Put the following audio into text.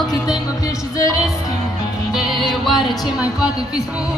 Ochii tăi mă pierd și zăresc iubire. Oare ce mai poate fi spus?